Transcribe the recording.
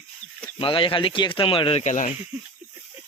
मगाच्या खाली केकचा मर्डर केला.